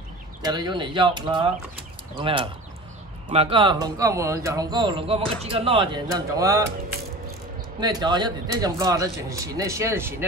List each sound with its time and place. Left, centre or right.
0.4 s speech: centre
7.8 s speech: centre